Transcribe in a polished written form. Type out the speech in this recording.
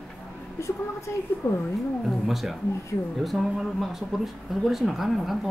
Wis kok makan saiki bae no. Aduh, Mas ya. Iya. Ya wis ngomong karo Mak Sopir, Mas Sopir sih nang kanan kantor.